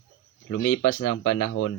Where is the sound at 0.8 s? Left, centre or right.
Left.